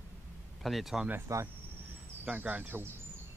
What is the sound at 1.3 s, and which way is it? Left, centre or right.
Speech, right.